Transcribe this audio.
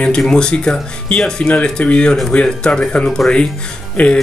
Y música, y al final de este video les voy a estar dejando por ahí.